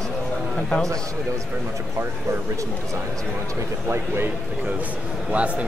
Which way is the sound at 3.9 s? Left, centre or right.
Right.